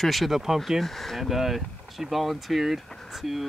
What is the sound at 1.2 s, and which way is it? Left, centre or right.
Speech, centre.